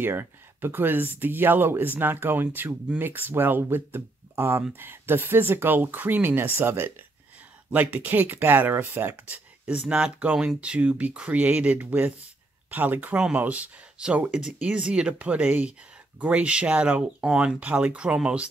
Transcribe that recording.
Here, because the yellow is not going to mix well with the physical creaminess of it. Like the cake batter effect is not going to be created with Polychromos. So it's easier to put a gray shadow on Polychromos.